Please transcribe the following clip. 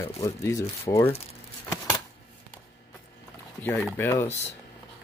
What these are for. You got your ballast.